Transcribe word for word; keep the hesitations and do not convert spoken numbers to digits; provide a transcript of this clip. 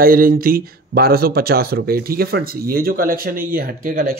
Range थी बारह सौ पचास रुपये। ठीक है फ्रेंड्स, ये जो कलेक्शन है ये हटके कलेक्शन।